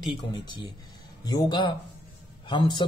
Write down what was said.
ठीक होनी चाहिए। योगा हम सब।